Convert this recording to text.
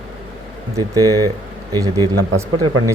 দিতে এই যে দিয়ে দিলাম পাসপোর্ট। এরপর।